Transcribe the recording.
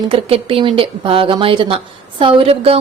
Cricket ടീമിന്റെ ഭാഗമായിരുന്ന സൗരവ്.